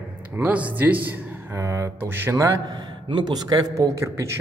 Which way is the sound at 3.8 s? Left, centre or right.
Right.